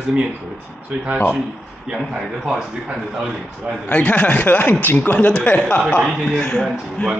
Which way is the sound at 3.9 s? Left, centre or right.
Left.